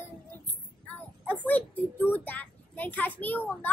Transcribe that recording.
If we do that, then Kashmir will not.